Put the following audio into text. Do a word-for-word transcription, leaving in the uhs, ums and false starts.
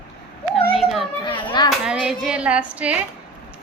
আমি আর এই যে লাস্টে।